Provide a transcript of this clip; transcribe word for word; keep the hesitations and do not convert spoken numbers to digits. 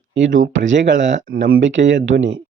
ಇದು ಪ್ರಜೆಗಳ ನಂಬಿಕೆಯ ಧ್ವನಿ.